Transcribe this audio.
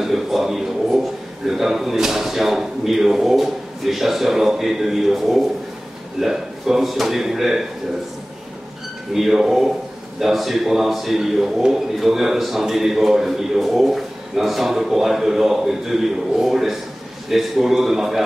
3 000 euros, le canton des Anciens 1 000 euros, les chasseurs lorguais 2 000 euros, comme sur des roulettes 1 000 euros, Danser pour danser 1 000 euros, les donneurs de sang bénévoles 1 000 euros, l'ensemble choral de l'Orgue 2 000 euros, l'escolo de